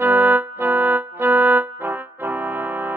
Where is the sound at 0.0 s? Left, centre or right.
Right.